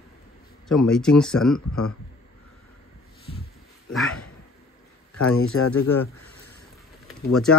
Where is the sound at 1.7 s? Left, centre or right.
Left.